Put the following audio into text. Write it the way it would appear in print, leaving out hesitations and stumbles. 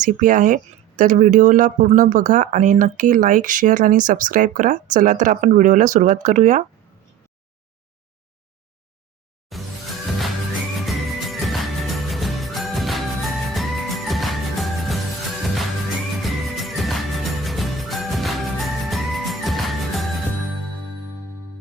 Recipe आहे. तर व्हिडिओला पूर्ण बघा आणि नक्की लाईक, शेअर आणि सबस्क्राईब करा. चला तर आपण व्हिडिओला सुरुवात करूया.